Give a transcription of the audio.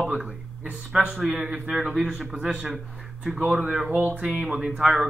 Publicly, especially if they're in a leadership position, to go to their whole team or the entire